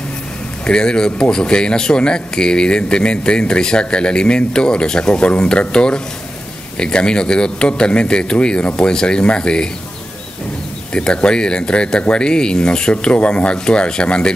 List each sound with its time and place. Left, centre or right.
0.7 s speech: centre
10.9 s speech: centre